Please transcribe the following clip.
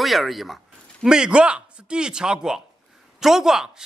演而已嘛。美国是第一强国，中国是。